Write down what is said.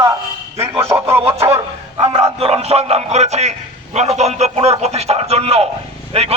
দীর্ঘ 17 বছর আমরা আন্দোলন সংগ্রাম করেছি গণতন্ত্র পুনর্প্রতিষ্ঠার জন্য। এই।